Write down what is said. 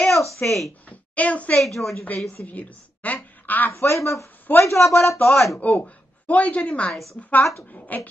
Eu sei de onde veio esse vírus, né? Ah, foi de laboratório, ou foi de animais. O fato é que